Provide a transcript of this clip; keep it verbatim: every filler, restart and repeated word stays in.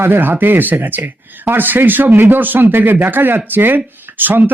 তাদের হাতে এসে গেছে। আর সেই সব নিদর্শন থেকে দেখা যাচ্ছে সন্ত্রাস।